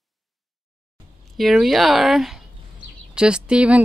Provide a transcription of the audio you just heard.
Here we are, just even